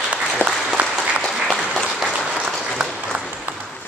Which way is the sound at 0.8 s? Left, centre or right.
Right.